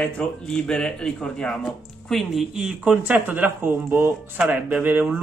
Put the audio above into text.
Retro libere, ricordiamo. Quindi il concetto della combo sarebbe avere un